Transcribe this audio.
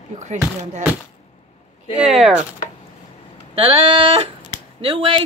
You're crazy on that. There. Ta-da! New way.